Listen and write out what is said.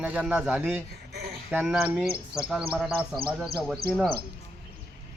ज्यांना झाली त्यांना मी सकल मराठा समाजाच्या वतीनं.